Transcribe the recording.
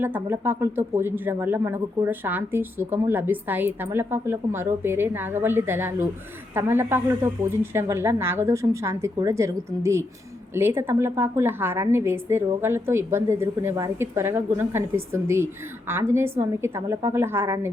తమలపాకులతో పూజించడం వల్ల మనకు కూడా శాంతి, సుఖము లభిస్తాయి. తమలపాకులకు మరో పేరే నాగవల్లి దళాలు. తమలపాకులతో పూజించడం వల్ల నాగదోషం శాంతి కూడా జరుగుతుంది. లేత తమలపాకుల హారాన్ని వేస్తే రోగాలతో ఇబ్బంది ఎదుర్కొనే వారికి త్వరగా గుణం కనిపిస్తుంది. ఆంజనేయ స్వామికి తమలపాకుల హారాన్ని.